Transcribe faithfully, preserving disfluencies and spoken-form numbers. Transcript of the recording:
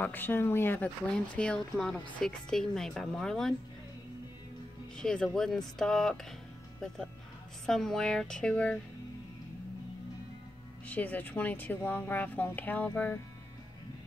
Auction, we have a Glenfield Model sixty made by Marlin. She has a wooden stock with a, some wear to her. She is a twenty-two long rifle in caliber.